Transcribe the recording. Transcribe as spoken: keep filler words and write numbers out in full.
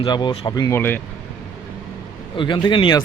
যাব শপিং মলে, ওইখান থেকে নিয়ে।